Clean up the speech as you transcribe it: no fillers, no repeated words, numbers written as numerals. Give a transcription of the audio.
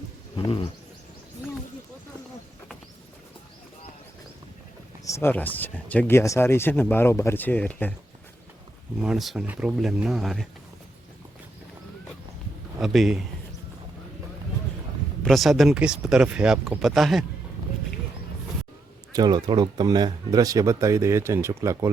સરસ છે, જગ્યા સારી છે ને, બારોબાર છે એટલે માણસોને પ્રોબ્લેમ ના આવે. अभी प्रसाधन किस तरफ है, आपको पता है? ચલો, થોડુંક તમને દ્રશ્ય બતાવી દઈએ એચએન શુક્લા કોલેજ.